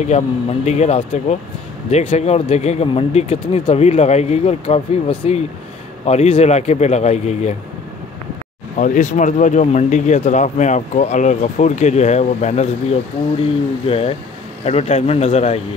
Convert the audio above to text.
कि आप मंडी के रास्ते को देख सकें और देखें कि मंडी कितनी तवील लगाई गई है और काफ़ी वसी और इस इलाके पे लगाई गई है। और इस मरतबा जो मंडी के अतराफ़ में आपको अल गफ़ूर के जो है वो बैनर्स भी और पूरी जो है एडवर्टाइजमेंट नज़र आएगी।